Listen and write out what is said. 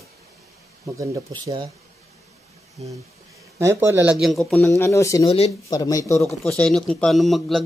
Maganda po siya. Ayan. Ngayon po, lalagyan ko po ng ano, sinulid para maituro ko po sa inyo kung paano maglagay.